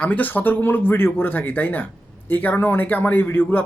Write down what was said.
আমি তো সতর্কমূলক ভিডিও করে থাকি, তাই না? এই কারণে অনেকে আমার এই ভিডিওগুলো।